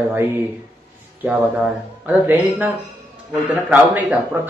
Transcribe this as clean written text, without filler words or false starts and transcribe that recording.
भाई क्या बता है, मतलब ट्रेन इतना बोलते ना क्राउड नहीं था, पूरा।